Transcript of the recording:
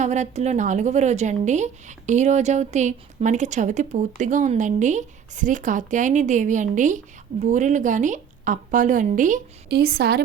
నవరాత్రిలో నాలుగవ రోజు అండి. ఈ రోజు అయితే మనకి చవితి పూర్తిగా ఉందండి. శ్రీ కాత్యాయని దేవి అండి. బూరెలు కానీ అప్పాలు అండి. ఈసారి.